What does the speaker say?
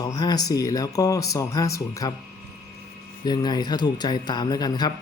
254 แล้วก็ 250 ครับ ยังไงถ้าถูกใจตามแล้วกันครับ